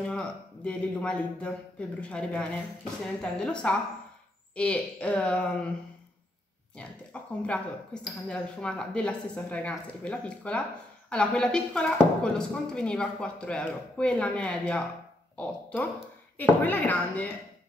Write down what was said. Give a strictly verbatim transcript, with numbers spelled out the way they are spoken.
Dell'Illumalid per bruciare bene, chi se ne intende lo sa. E um, niente, ho comprato questa candela profumata della stessa fragranza di quella piccola. Allora, quella piccola con lo sconto veniva a quattro euro, quella media otto e quella grande.